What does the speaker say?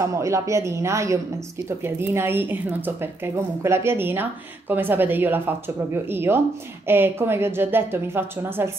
La piadina, io ho scritto piadina I, non so perché, comunque la piadina, come sapete io la faccio proprio io e come vi ho già detto mi faccio una salsina.